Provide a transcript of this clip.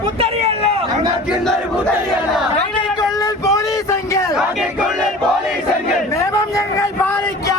പുത്തരിയല്ല. ഞങ്ങൾക്കിന്നൊരു പുത്തരിയല്ല. കാക്കിക്കുള്ളിൽ പോലീസെങ്കിൽ, കാക്കിക്കുള്ളിൽ പോലീസെങ്കിൽ നിയമം ഞങ്ങൾ പാലിക്കാം.